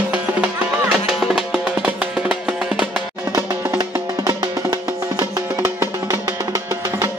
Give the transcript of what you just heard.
(no speech)